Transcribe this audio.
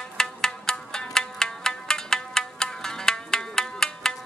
(no speech)